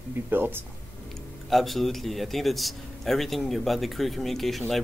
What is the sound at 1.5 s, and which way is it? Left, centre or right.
Speech, centre.